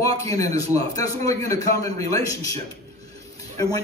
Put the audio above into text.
Walking in His love. That's only going to come in relationship. And when